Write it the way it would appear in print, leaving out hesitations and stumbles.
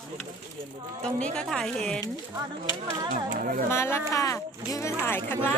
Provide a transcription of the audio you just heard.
ตรงนี้ก็ถ่ายเห็น มาแล้วค่ะ ยุ้ยไปถ่ายข้างล่าง